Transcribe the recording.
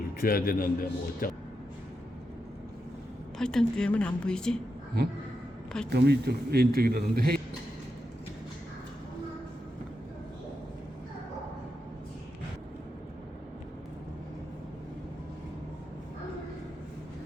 줘야 되는데 뭐 어쩌? 팔당 때문에 안 보이지? 응? 팔 그럼 이쪽 왼쪽이라는데.